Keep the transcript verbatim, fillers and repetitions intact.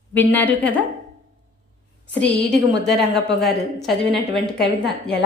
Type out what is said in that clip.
విన్నారు కదా, శ్రీ ఈడిగ ముద్దరంగప్ప గారు చదివినటువంటి కవిత ఎలా.